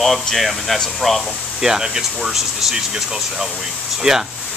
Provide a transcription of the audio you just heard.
Log jam, and that's a problem. Yeah. And that gets worse as the season gets closer to Halloween. So. Yeah.